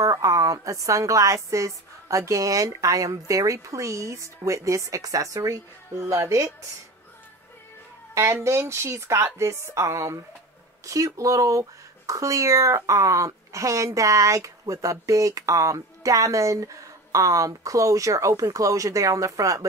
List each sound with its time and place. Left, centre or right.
0.0 s speech: right
8.1 s speech: right